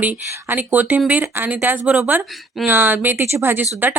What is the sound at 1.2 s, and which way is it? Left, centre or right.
Speech, right.